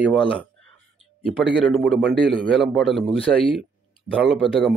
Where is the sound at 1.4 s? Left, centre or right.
Centre.